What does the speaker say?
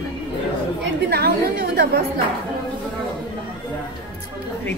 एक दिन आउनु नि उता बस्न।